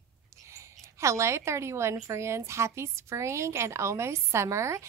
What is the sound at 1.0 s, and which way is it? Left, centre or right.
A woman's voice, right.